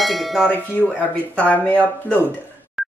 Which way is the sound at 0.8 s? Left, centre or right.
Left.